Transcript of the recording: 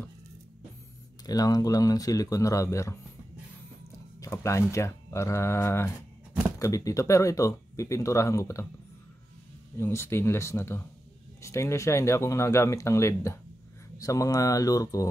Kailangan ko lang ng silicone rubber tsaka plancha para kabit dito. Pero ito, pipinturahan ko pa to. Yung stainless na to. Stainless siya, hindi ako nagamit ng lead sa mga lure ko.